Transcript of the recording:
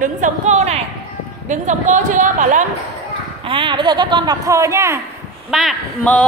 Đứng giống cô này. Đứng giống cô chưa Bảo Lâm? À, bây giờ các con đọc thơ nha. Bạn mới.